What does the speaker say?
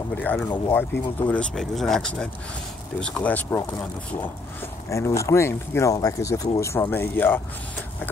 Somebody, I don't know why people do this, maybe it was an accident. There was glass broken on the floor. And it was green, you know, like as if it was from a like